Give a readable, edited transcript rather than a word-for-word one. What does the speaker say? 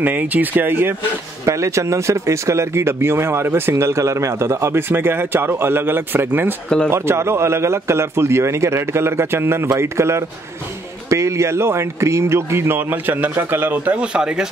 नई चीज क्या आई है, पहले चंदन सिर्फ इस कलर की डब्बियों में हमारे पे सिंगल कलर में आता था, अब इसमें क्या है चारों अलग अलग फ्रेग्रेंस और चारों अलग अलग कलरफुल दिए हुए, यानी कि रेड कलर का चंदन, white colour, pale yellow and cream जो कि नॉर्मल चंदन का कलर होता है, वो सारे के।